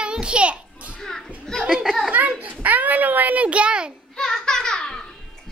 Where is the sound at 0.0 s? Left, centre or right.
Right.